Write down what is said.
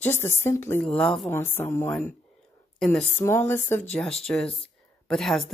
Just to simply love on someone in the smallest of gestures, but has the